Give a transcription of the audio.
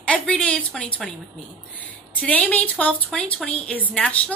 Every day of 2020 with me. Today, May 12th, 2020 is National